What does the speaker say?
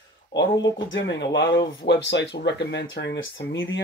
Auto local dimming, a lot of websites will recommend turning this to medium.